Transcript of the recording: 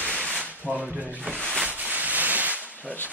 Followed in. That's